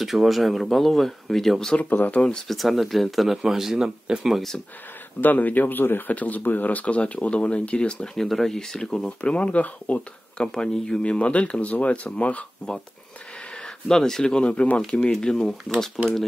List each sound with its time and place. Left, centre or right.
0.0 s speech: centre
1.8 s speech: left
2.4 s speech: centre
3.4 s speech: centre
5.2 s speech: left
6.1 s speech: left
8.1 s speech: centre
9.2 s speech: left
10.3 s speech: centre
11.0 s speech: left
13.6 s speech: centre